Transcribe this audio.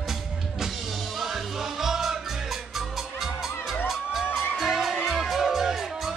(no speech)